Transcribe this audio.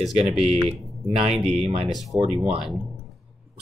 Is going to be 90 minus 41.